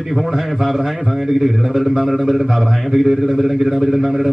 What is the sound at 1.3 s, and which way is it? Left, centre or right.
Speech, centre.